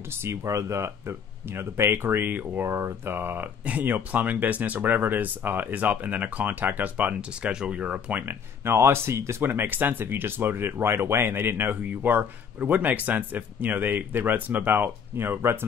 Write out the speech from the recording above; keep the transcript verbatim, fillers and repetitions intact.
To see where the, the you know the bakery or the you know plumbing business or whatever it is uh, is up, and then a contact us button to schedule your appointment. Now obviously this wouldn't make sense if you just loaded it right away and they didn't know who you were, but it would make sense if you know they, they read some about you know read some